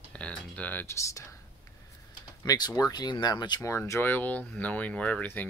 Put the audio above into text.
And just makes working that much more enjoyable, knowing where everything